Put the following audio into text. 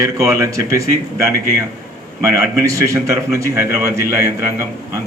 చేరుకోవాలని చెప్పేసి దానికి మన అడ్మినిస్ట్రేషన్ తరఫు నుంచి హైదరాబాద్ జిల్లా యంత్రాంగం.